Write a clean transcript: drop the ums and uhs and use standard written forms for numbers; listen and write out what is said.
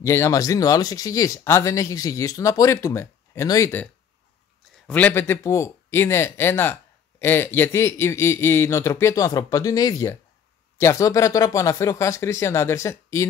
Για να μας δίνει ο άλλος εξηγήσεις. Αν δεν έχει εξηγήσεις, τον απορρίπτουμε. Εννοείται. Βλέπετε που είναι ένα. Γιατί η νοοτροπία του ανθρώπου παντού είναι ίδια. Και αυτό εδώ πέρα τώρα που αναφέρει ο Hans Christian Andersen είναι.